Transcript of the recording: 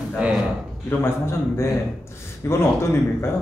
네. 이런 말씀 하셨는데 이거는 어떤 의미일까요?